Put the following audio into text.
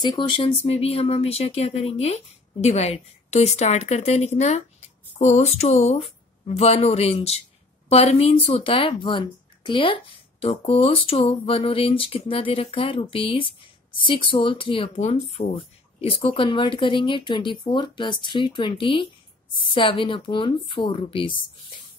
ऐसे क्वेश्चंस में भी हम हमेशा क्या करेंगे, डिवाइड। तो स्टार्ट करते हैं लिखना। Cost of one orange, पर मीन्स होता है वन, क्लियर। तो cost of one orange कितना दे रखा है, ₹6 whole 3/4। इसको कन्वर्ट करेंगे 24 plus 3 27/4 rupees.